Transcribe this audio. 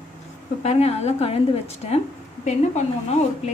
இப்போ பாருங்கள், நல்லா கலந்து வச்சுட்டேன். இப்போ என்ன பண்ணுவோன்னா, ஒரு